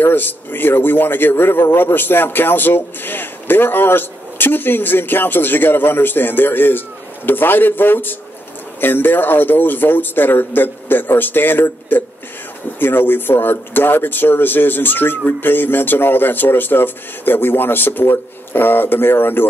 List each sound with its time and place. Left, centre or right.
0.0 s a man's voice: left